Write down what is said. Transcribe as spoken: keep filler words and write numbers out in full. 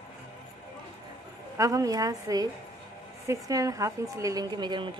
अब हम यहाँ से sixteen and half inch ले लेंगे मेजरमेंट।